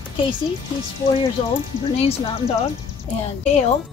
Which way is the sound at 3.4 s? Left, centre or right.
Left.